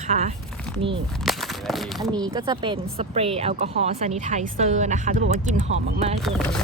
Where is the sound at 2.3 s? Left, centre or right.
Centre.